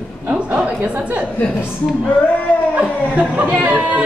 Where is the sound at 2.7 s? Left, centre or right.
Right.